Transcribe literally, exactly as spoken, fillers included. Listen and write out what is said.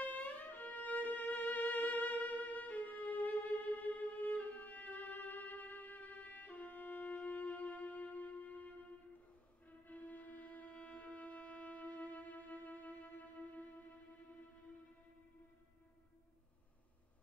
(no speech)